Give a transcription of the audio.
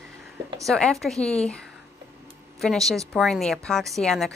So after he finishes pouring the epoxy on the